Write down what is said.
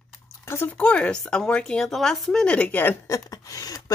Because of course, I'm working at the last minute again. But